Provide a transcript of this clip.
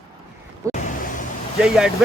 যে।